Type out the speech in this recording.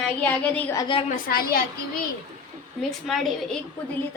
Maggi ಆಗ್ಯದ. ಈಗ ಅದ್ರಾಗ ಮಸಾಲೆ ಹಾಕಿವಿ, ಮಿಕ್ಸ್ ಮಾಡಿ. ಈಗ ಕುದಿಲಿ.